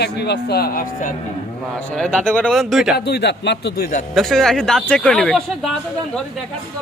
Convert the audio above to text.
বাচ্চা আসছে আর কি। মাশাআল্লাহ, দাঁতে কয়টা বলেন? দুইটা। এটা দুই দাঁত, মাত্র দুই দাঁত। দর্শক এসে দাঁত চেক করে নেবে। অবশ্যই দাঁতে দান ধরে দেখা।